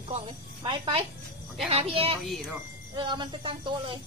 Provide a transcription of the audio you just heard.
กล้องเลย ไป ไป ไปหาพี่แอร์ เก้าอี้แล้ว เออ เอามันไปตั้งโต๊ะเลย